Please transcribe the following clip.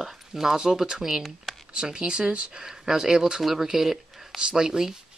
Nozzle between some pieces, and I was able to lubricate it slightly.